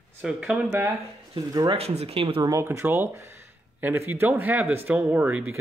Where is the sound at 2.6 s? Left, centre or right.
Right.